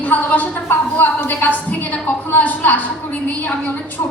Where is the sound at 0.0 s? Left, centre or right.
Left.